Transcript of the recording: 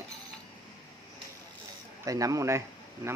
Tay nắm vào đây, nắm.